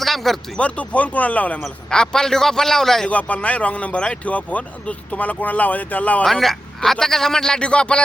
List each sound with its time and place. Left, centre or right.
0.0 s a sound: centre
0.6 s speech: left
1.9 s a man's voice: centre
3.1 s speech: left
6.2 s a man's voice: centre; by 8.0 s left